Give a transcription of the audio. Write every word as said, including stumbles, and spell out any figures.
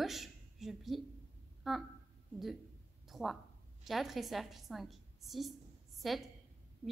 Gauche, je plie un, deux, trois, quatre et cercle cinq, six, sept,